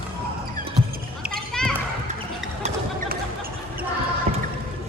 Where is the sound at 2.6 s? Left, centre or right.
Right.